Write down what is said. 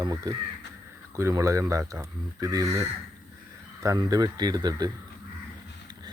നമുക്ക് കുരുമുളക് ഉണ്ടാക്കാം. ഇതിൽ നിന്ന് തണ്ട് വെട്ടിയെടുത്തിട്ട്.